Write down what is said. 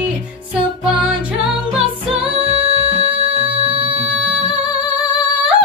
Sepanjang masa.